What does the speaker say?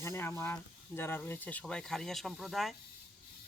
এখানে আমার যারা রয়েছে সবাই খাড়িয়া সম্প্রদায়।